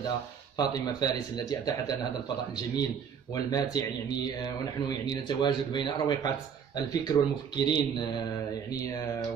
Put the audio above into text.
فاطمة فارس التي أتاحت لنا هذا الفضاء الجميل والماتع، يعني ونحن يعني نتواجد بين أروقة الفكر والمفكرين يعني.